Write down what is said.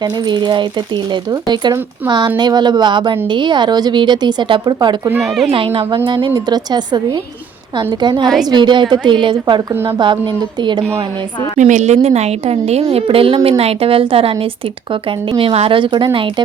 కానీ వీడియో అయితే తీయలేదు. ఇక్కడ మా అన్నయ్య వాళ్ళ బాబు అండి. ఆ రోజు వీడియో తీసేటప్పుడు పడుకున్నాడు. 9 అవ్వంగానే నిద్ర వచ్చేస్తుంది, అందుకని ఆ రోజు వీడియో అయితే తీయలేదు. పడుకున్న బాబుని ఎందుకు తీయడము అనేసి. మేము వెళ్ళింది నైట్ అండి. ఎప్పుడు వెళ్ళినా మీరు నైట్ వెళ్తారు అనేసి తిట్టుకోకండి. మేము ఆ రోజు కూడా నైటే.